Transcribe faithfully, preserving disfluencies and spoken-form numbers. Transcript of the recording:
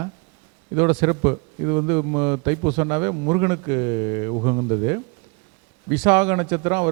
இதோட சிறப்பு இது வந்து ம- தைப்பூசம்னாவே முருகனுக்கு உகந்தது. விசாக நட்சத்திரம் அவர்.